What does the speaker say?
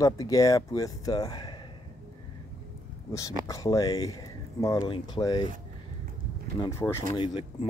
Up the gap with some clay, modeling clay, and unfortunately the